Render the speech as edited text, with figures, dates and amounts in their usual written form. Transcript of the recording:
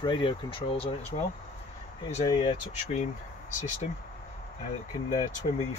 Radio controls on it as well. It is a touchscreen system that can twin with your